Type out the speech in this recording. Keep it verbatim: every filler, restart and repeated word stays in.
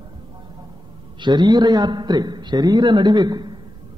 ಶರೀರ ಯಾತ್ರೆ, ಶರೀರ ನಡಿಬೇಕು.